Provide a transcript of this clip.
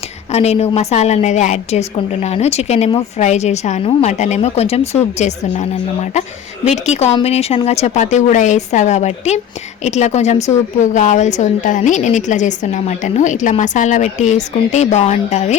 నేను మసాలా అనేది యాడ్ చేసుకుంటున్నాను. చికెన్ ఏమో ఫ్రై చేశాను, మటన్ ఏమో కొంచెం సూప్ చేస్తున్నాను అన్నమాట. వీటికి కాంబినేషన్గా చపాతీ కూడా వేస్తా కాబట్టి ఇట్లా కొంచెం సూప్ కావాల్సి ఉంటుందని నేను ఇట్లా చేస్తున్నా మటన్. ఇట్లా మసాలా పెట్టి వేసుకుంటే బాగుంటుంది.